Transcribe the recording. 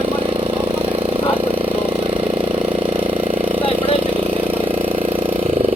ഇതാ ഇവിടെ.